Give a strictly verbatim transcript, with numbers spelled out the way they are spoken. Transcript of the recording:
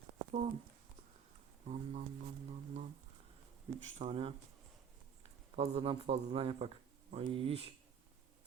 Lan. Lan lan lan lan lan. üç tane. Fazladan fazladan yapak. Ay.